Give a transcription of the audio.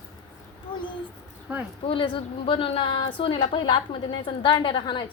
Police. होय. Police बनून सोनीला पहिलं आतमध्ये न्यायचं आणि दांड्याला हाणायचं.